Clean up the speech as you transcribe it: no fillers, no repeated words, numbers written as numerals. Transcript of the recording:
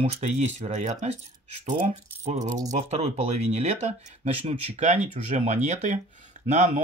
Потому что есть вероятность, что во второй половине лета начнут чеканить уже монеты на